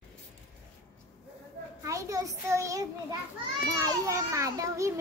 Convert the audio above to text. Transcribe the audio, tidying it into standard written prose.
हाय दोस्तों, ये मेरा भाई है माधव, ये।